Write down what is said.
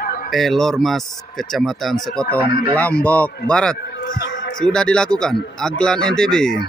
Pelormas, Kecamatan Sekotong, Lombok Barat. Sudah dilakukan Aglan NTB.